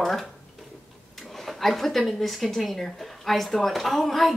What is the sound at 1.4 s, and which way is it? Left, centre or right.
A woman's voice, centre.